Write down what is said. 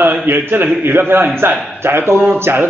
也真的有料可以让你载，假如东东假如。